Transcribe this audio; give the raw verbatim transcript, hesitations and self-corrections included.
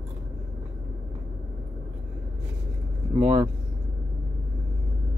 More.